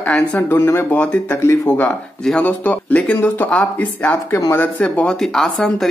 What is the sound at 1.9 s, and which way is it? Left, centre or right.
Speech, centre.